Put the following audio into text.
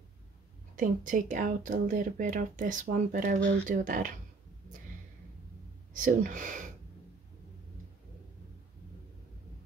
I think take out a little bit of this one, but I will do that soon.